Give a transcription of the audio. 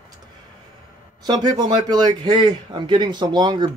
Some people might be like, hey, I'm getting some longer